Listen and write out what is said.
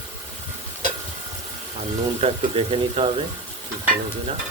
আর নুনটা একটু দেখে নিতে হবে ঠিক হলো কি না।